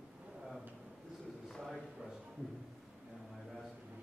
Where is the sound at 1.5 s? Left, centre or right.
Centre.